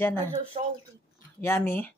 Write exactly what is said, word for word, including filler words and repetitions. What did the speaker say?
Diyan na. So salty. Yummy.